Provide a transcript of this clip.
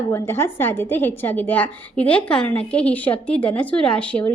ಆಗುವಂತಹ ಸಾಧ್ಯತೆ ಹೆಚ್ಚಾಗಿದೆ. ಇದೇ ಕಾರಣಕ್ಕೆ ಈ ಶಕ್ತಿ ಧನಸ್ಸು ರಾಶಿಯವರು.